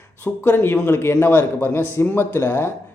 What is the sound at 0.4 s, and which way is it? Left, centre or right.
Speech, left.